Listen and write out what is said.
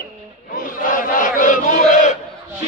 Nu stați la căldură!